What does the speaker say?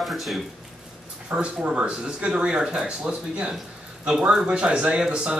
Chapter 2, first four verses. It's good to read our text, so let's begin. The word which Isaiah the son